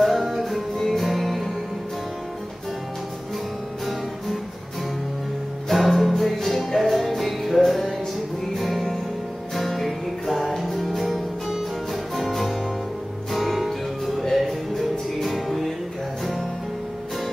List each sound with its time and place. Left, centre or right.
0.0 s music: centre
5.7 s music: centre
13.3 s music: centre